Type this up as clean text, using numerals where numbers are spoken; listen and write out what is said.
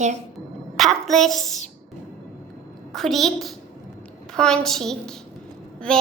Tatlış, Kurik, Ponçik ve